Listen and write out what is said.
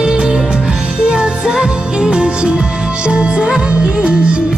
要在一起，笑在一起。